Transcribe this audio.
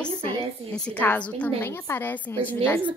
C. Nesse caso, também aparecem atividades.